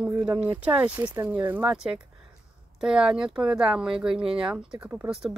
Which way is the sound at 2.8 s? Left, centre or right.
Centre.